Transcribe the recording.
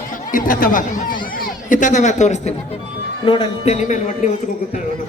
ಇತ್ತವ ಇತ್ತವ ತೋರಿಸ್ತೀನಿ ನೋಡಲ್ಲಿ, ತಲೆ ಮೇಲೆ ಒಡ್ನಿ ಹೊತ್ಕೊಂಡ್ ಕೂತಾಳ ನೋಡು.